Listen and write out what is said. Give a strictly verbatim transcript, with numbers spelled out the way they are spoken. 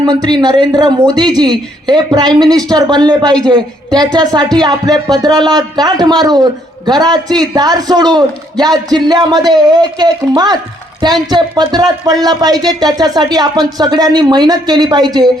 प्रधानमंत्री नरेंद्र मोदीजी हे prime minister बनले पाहिजे. त्याच्यासाठी आपल्या पदराला गाठ मारून, घराची दार सोडून या जिल्ह्यामध्ये एक एक मत त्यांचे पदरात पडलं पाहिजे. त्याच्यासाठी आपण सगळ्यांनी मेहनत केली पाहिजे.